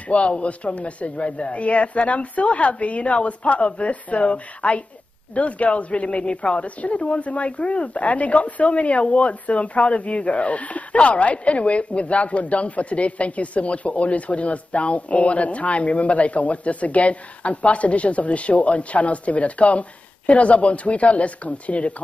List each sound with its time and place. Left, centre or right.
0.1 s speech: left